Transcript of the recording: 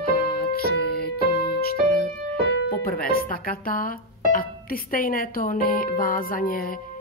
Třetí čtvrt. Poprvé stakata a ty stejné tóny vázaně.